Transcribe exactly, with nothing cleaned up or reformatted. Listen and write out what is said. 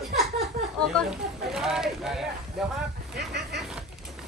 โอ้ก็ เดี๋ยวฮัก